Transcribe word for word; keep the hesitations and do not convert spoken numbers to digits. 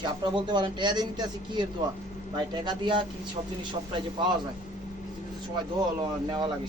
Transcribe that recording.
আপনারা বলতে পারেন টাকা দিয়ে নিতে আসি কি এর দোয়া, ভাই টাকা দিয়া কি সব জিনিস সব প্রাইজে পাওয়া যায়? কিছু কিছু সময় দোয়া নেওয়া লাগে।